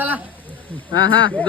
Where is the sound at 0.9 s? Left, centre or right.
Left.